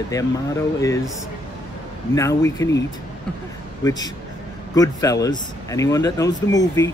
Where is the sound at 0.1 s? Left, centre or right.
Centre.